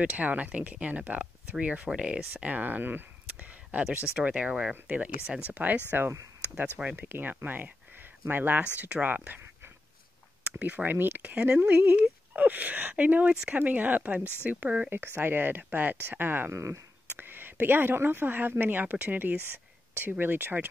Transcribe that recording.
A town, I think, in about 3 or 4 days, and there's a store there where they let you send supplies, so that's where I'm picking up my last drop before I meet Ken and Lee. I know it's coming up. I'm super excited, but yeah, I don't know if I'll have many opportunities to really charge.